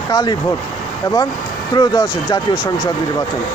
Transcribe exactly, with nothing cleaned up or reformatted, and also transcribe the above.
কালই ভোট এবং ত্রয়োদশ জাতীয় সংসদ নির্বাচন।